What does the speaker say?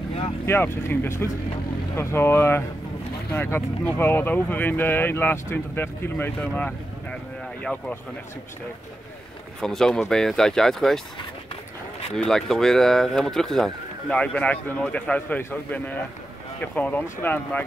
Ja, op zich ging het best goed. Het was wel, nou, ik had nog wel wat over in de laatste 20, 30 kilometer, maar ja, Jouke was gewoon echt super sterk. Van de zomer ben je een tijdje uit geweest. Nu lijkt het toch weer helemaal terug te zijn. Nou, ik ben eigenlijk er nooit echt uit geweest hoor. Ik heb gewoon wat anders gedaan, maar ik